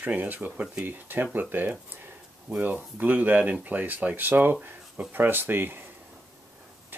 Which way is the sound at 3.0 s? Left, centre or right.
Right.